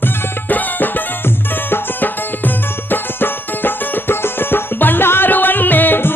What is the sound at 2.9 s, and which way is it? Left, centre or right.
Music, left.